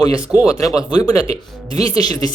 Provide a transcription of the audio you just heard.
Обов'язково треба випиляти 260.